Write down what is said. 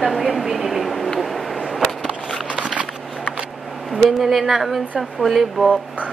Mo yung binili mong book. Binili namin sa Fully Booked.